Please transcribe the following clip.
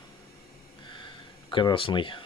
Красный.